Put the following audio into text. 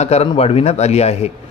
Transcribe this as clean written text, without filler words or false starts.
विनाकारण वाढविण्यात आली आहे.